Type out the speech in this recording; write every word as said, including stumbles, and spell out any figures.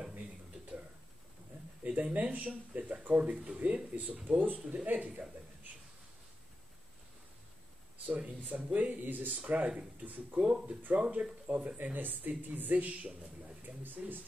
Meaning of the term. Eh? A dimension that, according to him, is opposed to the ethical dimension. So, in some way, he is ascribing to Foucault the project of an aestheticization of life. Can we say?